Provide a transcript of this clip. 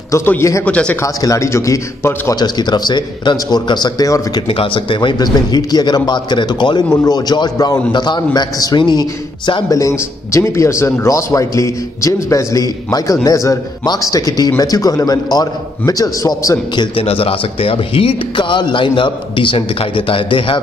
दोस्तों ये हैं कुछ ऐसे खास खिलाड़ी जो कि पर्थ स्कॉचर्स की तरफ से रन स्कोर कर सकते हैं और विकेट निकाल सकते हैं। वहीं ब्रिस्बेन हीट की अगर हम बात करें तो Colin Munro, Josh Brown, Nathan McSweeney, Sam Billings, Jimmy Peirson, Ross Whiteley, James Bazley, Michael Neser, Mark Steketee, Matthew Kuhnemann और मिचेल स्वॉप्सन खेलते नजर आ सकते हैं। अब हीट का लाइनअप डिसेंट दिखाई देता है। They have